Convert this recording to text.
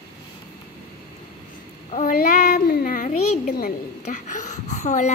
Ola menari dengan lincah. Ola.